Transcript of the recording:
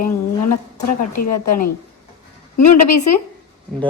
എങ്ങനെ അത്ര കട്ടിയില്ലാത്താണേ. ഇനിയുണ്ടോ പീസ്?